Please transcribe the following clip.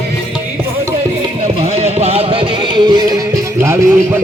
લાવી.